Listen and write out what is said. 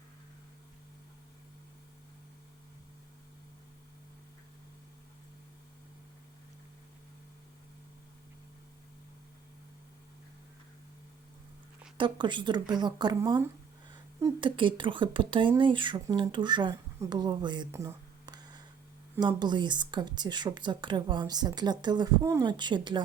Також зробила карман, ну, такий трохи потайний, щоб не дуже було видно. На блискавці, щоб закривався для телефона чи для